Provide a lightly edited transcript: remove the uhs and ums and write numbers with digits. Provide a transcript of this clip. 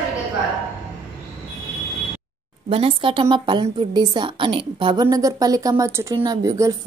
વિગતવાર. બનાસકાંઠામાં પાલનપુર, ડીસા અને ભાભર નગરપાલિકામાં ચૂંટણીના બ્યુગલ.